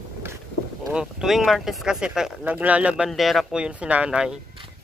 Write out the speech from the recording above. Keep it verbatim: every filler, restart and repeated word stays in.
Oo, tuwing Martes kasi naglalabandera po yun si nanay.